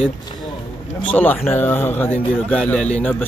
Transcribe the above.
ان شاء الله حنا غادي نديرو كاع اللي علينا باش.